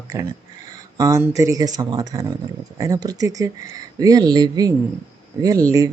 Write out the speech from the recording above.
വാക്കാണ് ആന്തരിക സമാധാനം എന്നുള്ളത്. അതിനപ്പുറത്തേക്ക് we are living.